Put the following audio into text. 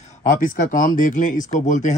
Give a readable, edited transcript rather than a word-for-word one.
आप इसका काम देख लें, इसको बोलते हैं।